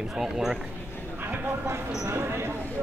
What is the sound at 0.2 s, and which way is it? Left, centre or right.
Speech, centre.